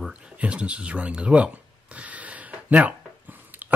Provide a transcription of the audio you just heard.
Instances running as well. Now,